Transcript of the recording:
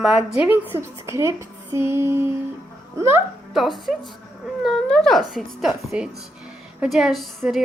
Ma 9 subskrypcji. No, dosyć, no dosyć, dosyć. Chociaż serio.